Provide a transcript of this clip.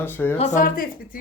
Şeye Hasar tespiti.